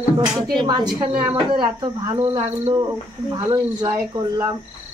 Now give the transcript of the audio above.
প্রকৃতির মাঝখানে আমাদের এত ভালো লাগলো, খুব ভালো এনজয় করলাম।